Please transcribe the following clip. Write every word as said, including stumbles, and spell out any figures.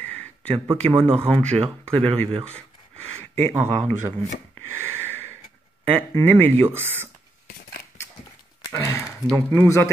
C'est un Pokémon Ranger, très belle reverse. Et en rare, nous avons un Nemelios. Donc nous.